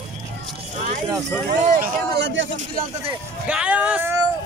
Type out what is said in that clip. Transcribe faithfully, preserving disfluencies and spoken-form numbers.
Guys.